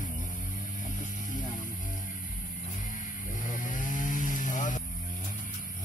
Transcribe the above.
Quanto sputiniamo?